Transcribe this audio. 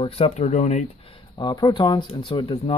Accept or donate protons, and so it does not.